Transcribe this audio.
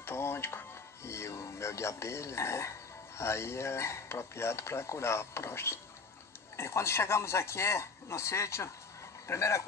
Tônico e o mel de abelha, né? Aí é apropriado para curar a próstata. E quando chegamos aqui no sítio, primeira